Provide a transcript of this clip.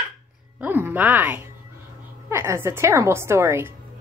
Oh my. That is a terrible story.